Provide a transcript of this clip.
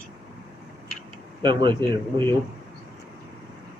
ยังบ่ได้กิน บ่หิว